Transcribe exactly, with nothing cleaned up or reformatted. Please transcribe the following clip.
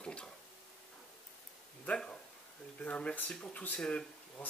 Contrat. D'accord. Eh bien, merci pour tous ces renseignements.